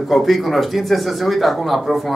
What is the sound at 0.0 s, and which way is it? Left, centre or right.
Speech, centre.